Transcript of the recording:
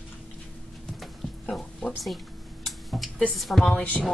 Oh, whoopsie. This is for Molly. She